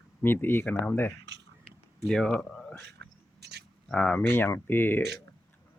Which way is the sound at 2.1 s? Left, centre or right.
Centre.